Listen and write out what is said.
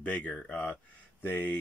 Bigger. They